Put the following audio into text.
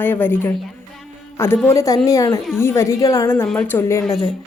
വരികൾ. അതുപോലെ തന്നെയാണ് ഈ വരികളാണ് നമ്മൾ ചൊല്ലേണ്ടത്.